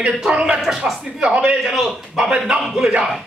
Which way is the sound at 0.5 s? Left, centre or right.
Centre.